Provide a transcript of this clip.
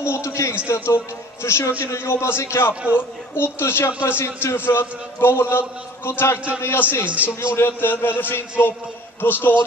Otto Kingstedt och försöker nu jobba sig kapp. Och Otto kämpar sin tur för att behålla kontakten med Yasin som gjorde ett väldigt fint lopp på stadion.